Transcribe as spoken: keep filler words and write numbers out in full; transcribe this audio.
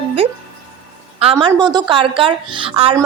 আমার মতো কার কার আর।